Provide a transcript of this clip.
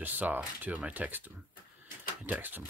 Just saw to him. I text him.